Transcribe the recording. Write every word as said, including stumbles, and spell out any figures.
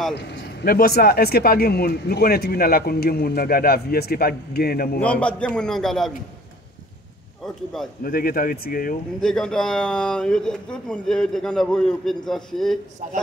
Men boss la, èske pa gen moun, nou konnen tribinal la konn gen moun nan gadavi, èske pa gen nan moman? Non, pa gen moun nan gadavi. Ok, bye. Nou te gentan retire yo? Nou te gentan, yo te, tout moun te, te gentan voye yo penitansye.